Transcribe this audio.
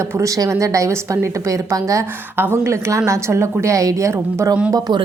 புருஷன் வந்து டைவர்ஸ் பண்ணிட்டு போயிருப்பாங்க. அவங்களுக்கெலாம் நான் சொல்லக்கூடிய ஐடியா ரொம்ப ரொம்ப.